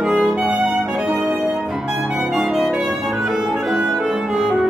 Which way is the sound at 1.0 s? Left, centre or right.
Centre.